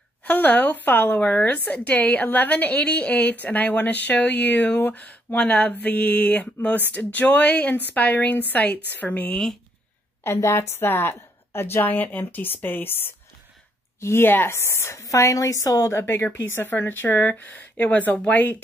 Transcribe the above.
Hello, followers. Day 1188, and I want to show you one of the most joy-inspiring sights for me, and that's that, a giant empty space. Yes, finally sold a bigger piece of furniture. It was a white